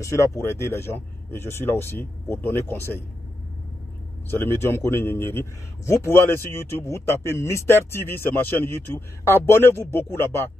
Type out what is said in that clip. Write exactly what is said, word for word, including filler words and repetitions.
Je suis là pour aider les gens et je suis là aussi pour donner conseil. C'est le médium Kone Nyeri. Vous pouvez aller sur YouTube, vous tapez Mister T V, c'est ma chaîne YouTube. Abonnez-vous beaucoup là-bas.